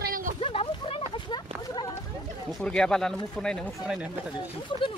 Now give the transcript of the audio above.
मुफुर गैयाबालानो मुफुर नायनो मुफुर नायनो होनबाय थादों।